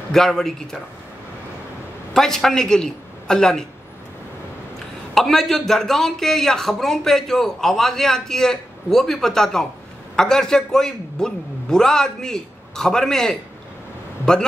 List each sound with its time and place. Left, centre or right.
0.1 s a man's voice: centre
2.1 s speech: centre
5.1 s a man's voice: centre